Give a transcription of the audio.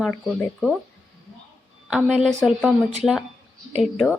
ಮಾಡ್ಕೋಬೇಕು. ಆಮೇಲೆ ಸ್ವಲ್ಪ ಮುಚ್ಚಳ ಇಟ್ಟು.